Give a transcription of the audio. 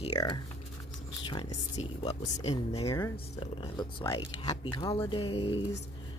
Here. So I was trying to see what was in there. So it looks like happy holidays.